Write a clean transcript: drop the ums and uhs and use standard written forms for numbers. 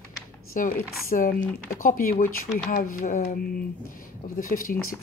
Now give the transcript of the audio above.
So it's a copy which we have of the 1560.